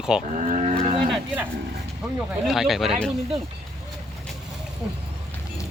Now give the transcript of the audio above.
คอก ถ่ายไก่บ่ได้พี่น้อง